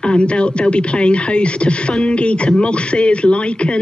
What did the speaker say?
They'll be playing host to fungi, to mosses, lichens.